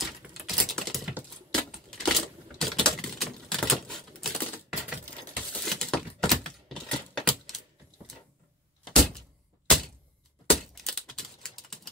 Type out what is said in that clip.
(no speech)